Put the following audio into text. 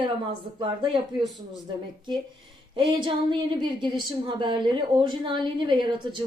Yaramazlıklar da yapıyorsunuz demek ki. Heyecanlı yeni bir girişim haberleri, orijinalliğini ve yaratıcılığını.